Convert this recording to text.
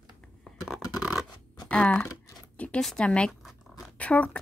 You get stomach.